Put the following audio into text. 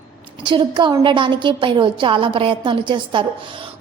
చురుగ్గా ఉండడానికి మీరు చాలా ప్రయత్నాలు చేస్తారు.